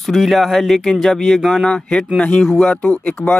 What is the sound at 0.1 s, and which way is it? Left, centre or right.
Speech, centre.